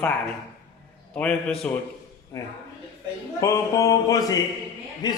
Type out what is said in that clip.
ฟ้านี่ ต้องไปพิสูจน์ โปสี พิ